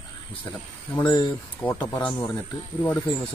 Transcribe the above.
ഈ സ്ഥലം. നമ്മൾ കോട്ടപ്പറ എന്ന് പറഞ്ഞിട്ട് ഒരുപാട് ഫേമസ്.